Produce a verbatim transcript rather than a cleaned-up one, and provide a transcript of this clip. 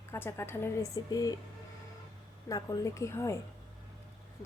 কাঁচা কাঁঠালের রেসিপি না করলে কি হয়?